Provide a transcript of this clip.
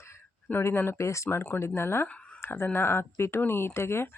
ನೋಡಿ, ನಾನು ಪೇಸ್ಟ್ ಮಾಡ್ಕೊಂಡಿದ್ನಲ್ಲ, ಅದನ್ನು ಹಾಕ್ಬಿಟ್ಟು ನೀಟಾಗಿ.